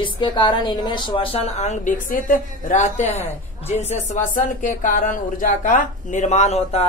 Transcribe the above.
जिसके कारण इनमें श्वसन अंग विकसित रहते हैं, जिनसे श्वसन के कारण ऊर्जा का निर्माण होता।